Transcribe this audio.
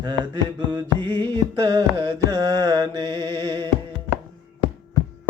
চাঁদ বুঝি তা জানে।